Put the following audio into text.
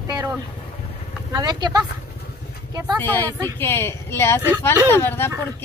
Pero a ver qué pasa. ¿Qué pasa? Sí, ahí sí que le hace falta, ¿verdad? Porque